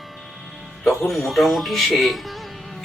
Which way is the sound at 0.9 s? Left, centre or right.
Centre.